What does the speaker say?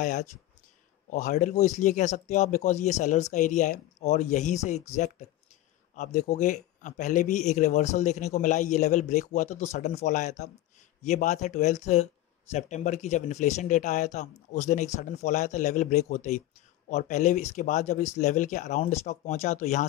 है आज। और हर्डल वो इसलिए कह सकते हो आप because ये सेलर्स का एरिया है और यहीं से एग्जैक्ट आप देखोगे पहले भी एक रिवर्सल देखने को मिला है, ये लेवल ब्रेक हुआ था तो सडन फॉल आया था। ये बात है 12 सितंबर की, जब इन्फ्लेशन डेटा आया था उस दिन एक सडन फॉल आया था लेवल ब्रेक होते ही। और पहले भी इसके बाद जब इस लेवल के अराउंड स्टॉक पहुंचा तो यहाँ।